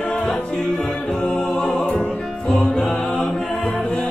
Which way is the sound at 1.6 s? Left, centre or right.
Centre.